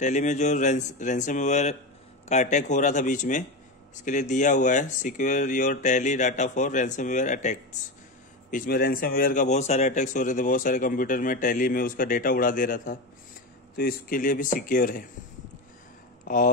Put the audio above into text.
Tally में जो ransomware का अटैक हो रहा था बीच में, इसके लिए दिया हुआ है secure your Tally data for ransomware attacks. बीच में रैंसमवेयर का बहुत सारे अटैक्स हो रहे थे, बहुत सारे कंप्यूटर में टैली में उसका डेटा उड़ा दे रहा था, तो इसके लिए भी सिक्योर है। और।